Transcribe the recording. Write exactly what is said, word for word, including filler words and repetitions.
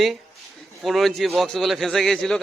পনেরো ইঞ্চি বক্স বলে ফেঁসে গিয়েছিল।